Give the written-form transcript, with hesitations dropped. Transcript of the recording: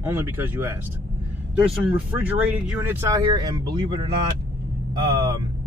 Only because you asked. There's some refrigerated units out here, and believe it or not,